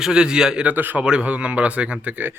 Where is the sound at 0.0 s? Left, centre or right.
Centre.